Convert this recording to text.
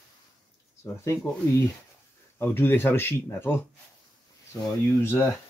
So I think I'll do this out of sheet metal. So I'll use